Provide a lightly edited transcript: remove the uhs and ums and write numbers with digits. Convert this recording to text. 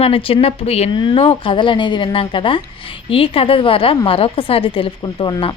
మనం చిన్నప్పుడు ఎన్నో కథలు అనేది విన్నాం కదా. ఈ కథ ద్వారా మరొకసారి తెలుపుకుంటూ ఉన్నాం.